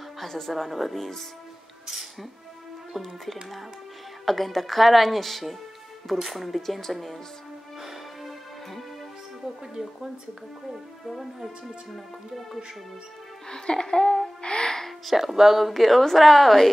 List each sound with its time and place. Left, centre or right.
0.2 s speech: centre
2.9 s speech: centre
4.3 s speech: centre
7.8 s music: centre
9.6 s speech: centre
13.5 s speech: left
14.4 s music: left
14.9 s speech: centre